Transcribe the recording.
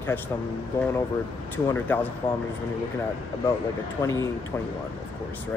Catch them going over 200,000 kilometers when you're looking at about like a 2021, of course, right?